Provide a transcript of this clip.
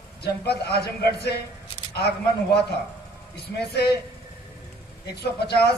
जनपद आजमगढ़ से आगमन हुआ था। इसमें से 150।